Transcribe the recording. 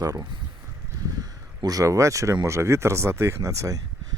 Уже ввечері, може, вітер затихне цей.